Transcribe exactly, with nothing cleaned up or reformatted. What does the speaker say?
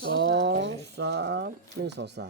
สองสามหนึ่งสองสาม.